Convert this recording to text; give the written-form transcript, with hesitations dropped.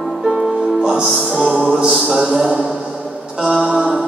Фосфор.